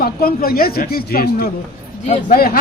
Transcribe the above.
అకౌంట్లో వేసి తీస్తా ఉన్నాడు. బై.